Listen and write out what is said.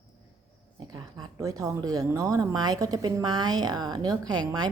นะคะรัดด้วยทองเหลืองเนาะไม้ก็จะเป็นไม้เนื้อแข็งไม้